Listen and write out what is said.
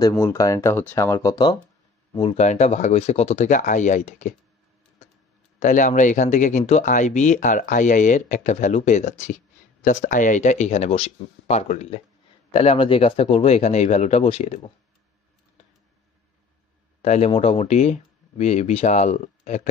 মূল কারেন্টটা হচ্ছে আমার কত? মূল কারেন্টটা ভাগ হয়েছে কত থেকে? I I থেকে। তাহলে আমরা এখান থেকে কিন্তু IB R I I এর একটা ভ্যালু পেয়ে যাচ্ছি, জাস্ট I আইটা এখানে বসি পার করে দিলে। তাহলে আমরা যে কাজটা করবো, এখানে এই ভ্যালুটা বসিয়ে দেবো। তাইলে মোটামুটি বিশাল একটা।